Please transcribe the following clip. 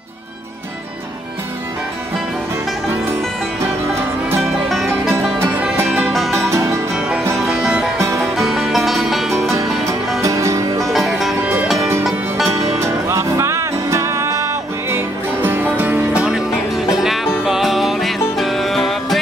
Well, I find my way, wander through the nightfall and the